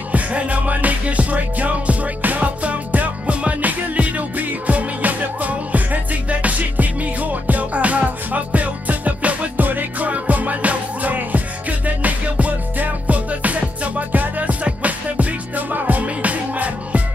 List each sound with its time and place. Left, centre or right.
0.1 s music: right